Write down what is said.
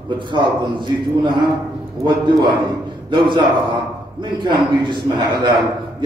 متخالط زيتونها والدوالي، لو زارها من كان بجسمها علال.